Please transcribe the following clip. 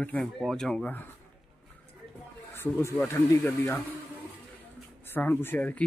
Minute में पहुंच जाऊंगा। सुबह सुबह ठंडी कर दिया सहारनपुर शहर की।